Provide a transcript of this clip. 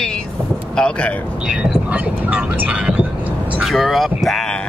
Okay. Yes, all the time. You're a bad.